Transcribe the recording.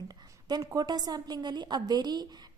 Then quota ಸ್ಯಾಂಪ್ಲಿಂಗಲ್ಲಿ a very